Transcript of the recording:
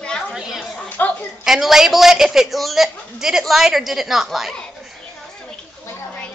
And label it if it lit, did it light or did it not light.